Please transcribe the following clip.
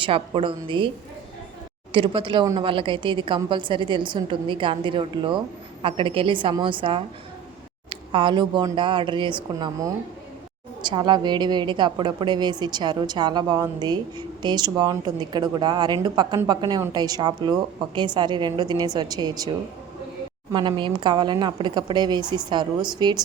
Shop కూడా ఉంది. తిరుపతిలో ఉన్న వాళ్ళకైతే ఇది కంపల్సరీ తెలుసుంటుంది. గాంధీ రోడ్లో అక్కడికి వెళ్ళి సమోసా, ఆలు బోండా ఆర్డర్ చేసుకున్నాము. చాలా వేడి వేడిగా అప్పుడప్పుడే వేసి ఇచ్చారు. చాలా బాగుంది, టేస్ట్ బాగుంటుంది. ఇక్కడ కూడా ఆ రెండు పక్కన పక్కనే ఉంటాయి షాపులు. ఒకేసారి రెండు తినేసి వచ్చేయచ్చు. మనం ఏం కావాలన్నా అప్పటికప్పుడే వేసిస్తారు. స్వీట్స్.